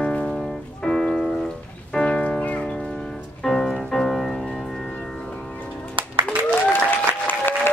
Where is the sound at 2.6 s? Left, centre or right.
Centre.